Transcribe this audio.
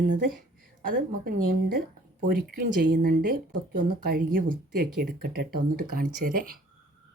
അത് നമുക്ക് ഞണ്ട് പൊരിക്കുകയും ചെയ്യുന്നുണ്ട്. ഒക്കെ ഒന്ന് കഴുകി വൃത്തിയാക്കി എടുക്കട്ടെ കേട്ടോ, എന്നിട്ട് കാണിച്ചു തരാം.